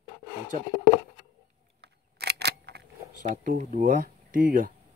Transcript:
Tancap. 1, 2, 3.